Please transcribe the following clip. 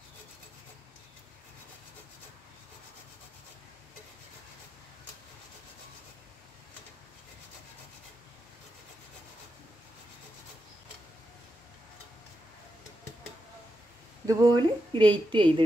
ഇതുപോലെ ഗ്രേറ്റ് ചെയ്ത്.